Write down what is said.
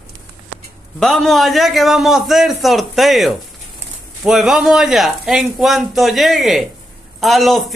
Vamos allá que vamos a hacer sorteo. Pues vamos allá. En cuanto llegue a los